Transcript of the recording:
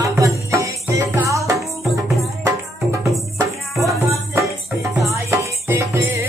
बन्ने के ताऊ। ओ नाचे।